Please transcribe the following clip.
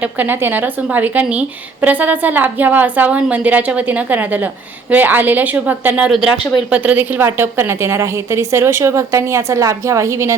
करण्यात येणार असून भाविकांनी प्रसादाचा लाभ घ्यावा असं आवाहन मंदिराच्या वतीनं करण्यात आलं. वेळ आलेल्या शिवभक्तांना रुद्राक्ष बेलपत्र देखील वाटप करण्यात येणार आहे. तरी सर्व शिवभक्तांनी याचा लाभ घ्यावा ही विनंती.